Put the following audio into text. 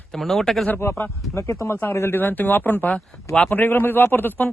त्यामुळे 90% सल्फर वापरा, नक्कीच तुम्हाला चांगला रिझल्ट येतो आणि तुम्ही वापरून पहा. आपण रेग्युलरमध्ये वापरतोच पण.